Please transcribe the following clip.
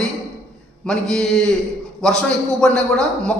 మనకి వర్షం ఎక్కువ పడినా కూడా మొక్క.